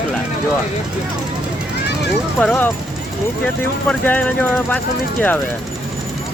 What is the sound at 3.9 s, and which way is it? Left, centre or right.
Speech, centre.